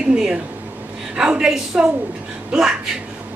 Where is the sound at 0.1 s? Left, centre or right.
Centre.